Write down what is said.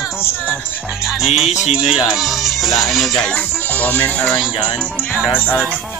Di sino yan? Hulaan nyo guys. Comment na lang dyan. Shout out.